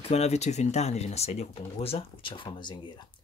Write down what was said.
Ukiwa na vitu hivi ndani vinasaidia kupunguza uchafu wa mazingira.